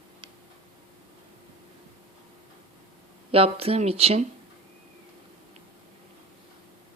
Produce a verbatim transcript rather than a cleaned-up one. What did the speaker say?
yaptığım için.